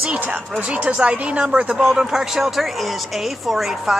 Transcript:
Rosita's ID number at the Baldwin Park Shelter is A485.